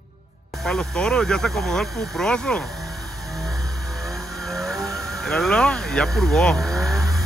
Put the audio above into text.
Para los toros, ya se acomodó el cuproso. Míralo, y ya purgó.